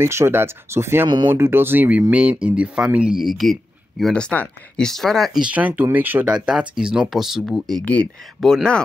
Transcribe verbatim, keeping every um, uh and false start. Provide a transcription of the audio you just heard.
Make sure that Sophia Momodu doesn't remain in the family again. You understand? His father is trying to make sure that that is not possible again. But now,